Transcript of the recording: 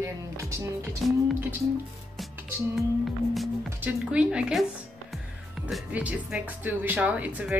In Kitchen Queen, I guess, which is next to Vishal. It's a very